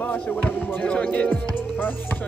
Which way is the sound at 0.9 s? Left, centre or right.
Centre.